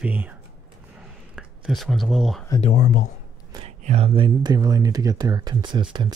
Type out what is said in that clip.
This one's a little adorable. Yeah, they really need to get their consistency.